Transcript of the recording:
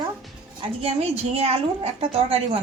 আজকে আমি ঝিঙে আলুর একটা তরকারি বানাবো।